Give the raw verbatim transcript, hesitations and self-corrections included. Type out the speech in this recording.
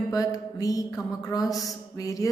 Path, we come across various